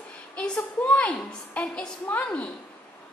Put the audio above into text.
It's coins and it's money.